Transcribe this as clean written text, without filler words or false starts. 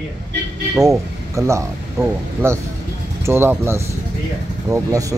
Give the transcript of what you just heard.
پرو کلا، پرو plus 14 plus, pro plus.